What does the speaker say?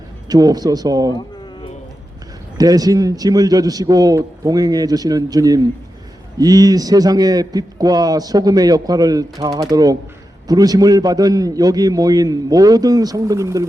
주옵소서. 대신 짐을 져주시고 동행해 주시는 주님, 이 세상의 빛과 소금의 역할을 다하도록 부르심을 받은 여기 모인 모든 성도님들.